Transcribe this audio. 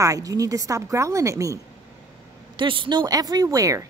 You need to stop growling at me. There's snow everywhere.